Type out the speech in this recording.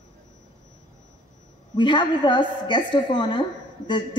We have with us guest of honor, the